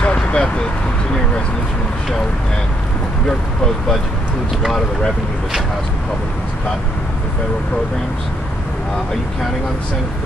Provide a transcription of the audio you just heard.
Talked about the continuing resolution in the show, and your proposed budget includes a lot of the revenue that the House Republicans cut for federal programs. Are you counting on the Senate to